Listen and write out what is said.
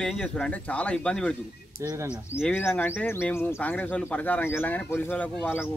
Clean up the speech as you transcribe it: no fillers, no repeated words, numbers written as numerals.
ఏం చేస్తారు అంటే చాలా ఇబ్బంది పెడుతున్నారు. ఏ విధంగా అంటే మేము కాంగ్రెస్ వాళ్ళు ప్రచారానికి వెళ్ళగానే పోలీసు వాళ్ళకు.